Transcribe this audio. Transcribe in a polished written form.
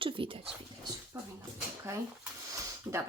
Czy widać? Widać. Powinno być ok. Dobra.